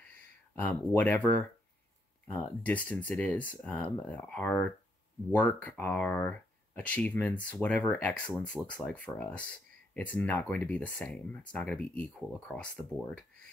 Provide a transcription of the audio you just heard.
Whatever distance it is, our work, our achievements, whatever excellence looks like for us, it's not going to be the same. It's not going to be equal across the board.